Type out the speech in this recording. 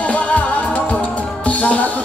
ก็น่ารักครับผมน่ารัก